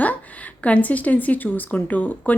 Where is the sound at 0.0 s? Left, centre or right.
Left.